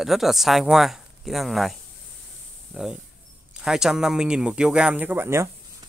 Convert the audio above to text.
Rất là sai hoa cái thằng này. Đấy, 250.000 1 kg nhé các bạn nhé.